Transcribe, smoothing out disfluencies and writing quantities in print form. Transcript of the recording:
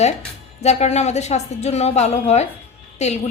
যার কারণে আমাদের স্বাস্থ্যের জন্য ভালো হয় তেলগুলি।